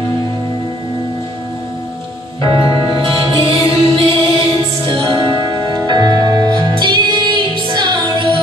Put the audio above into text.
In the midst of deep sorrow.